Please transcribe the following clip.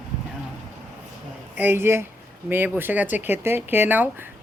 এই যে মেয়ে বসে গেছে খেতে, খেয়ে নাও।